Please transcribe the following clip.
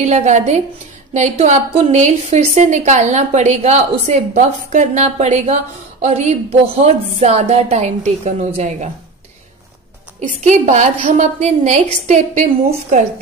लगा दे, नहीं तो आपको नेल फिर से निकालना पड़ेगा, उसे बफ करना पड़ेगा और ये बहुत ज्यादा टाइम टेकन हो जाएगा। इसके बाद हम अपने नेक्स्ट स्टेप पे मूव करते।